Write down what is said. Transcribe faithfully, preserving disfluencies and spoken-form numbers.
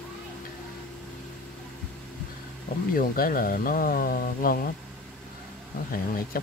Bấm vô cái là nó ngon lắm. Nó hàng này chấp.